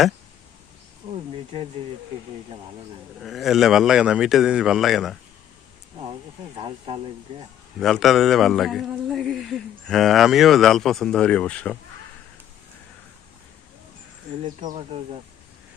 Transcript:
ওই মিঠে জিনিস এটা ভালো না। এলে ভাল লাগে না, মিঠে জিনিস ভাল লাগে না। আমার কাছে ঝাল টাল। ঝালটা এলে ভাল লাগে। হ্যাঁ, আমিও ঝাল পছন্দ করি অবশ্য। এলে টমেটো গাছ।